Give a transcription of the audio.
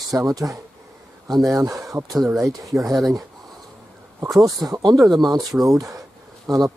Cemetery, and then up to the right you're heading across under the Manse Road and up.